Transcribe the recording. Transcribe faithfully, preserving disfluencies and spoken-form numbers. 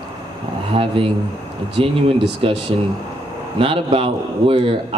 Having a genuine discussion, not about where